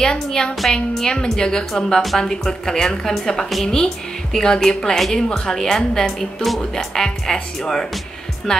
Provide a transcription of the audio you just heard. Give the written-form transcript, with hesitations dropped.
Kalian yang pengen menjaga kelembapan di kulit kalian, kalian bisa pakai ini, tinggal di apply aja di muka kalian dan itu udah act as your.